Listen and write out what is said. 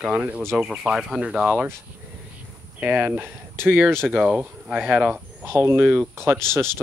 On it. It was over $500. And 2 years ago, I had a whole new clutch system.